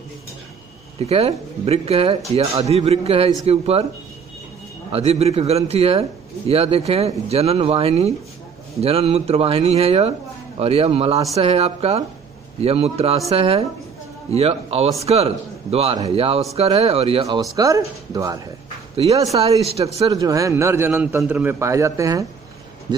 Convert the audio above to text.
ठीक है, वृक्क है, यह अधिवृक्क है, इसके ऊपर अधिवृक्क ग्रंथि है। यह देखें जनन वाहिनी, जनन मूत्र वाहिनी है यह, और यह मलाशय है आपका, यह मूत्राशय है, यह अवस्कर द्वार है, यह अवस्कर है और यह अवस्कर द्वार है। तो यह सारे स्ट्रक्चर जो है नर जनन तंत्र में पाए जाते हैं।